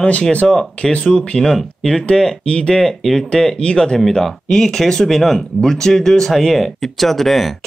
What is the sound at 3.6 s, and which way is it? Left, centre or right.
Speech, left.